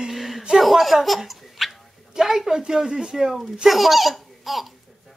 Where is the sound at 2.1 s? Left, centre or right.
Centre.